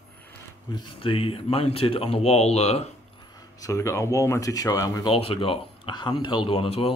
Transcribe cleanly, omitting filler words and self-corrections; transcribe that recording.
With the mounted on the wall there. So we've got a wall mounted shower and we've also got a handheld one as well.